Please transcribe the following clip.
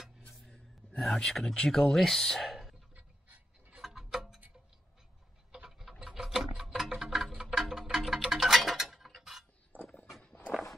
Now I'm just going to jiggle this.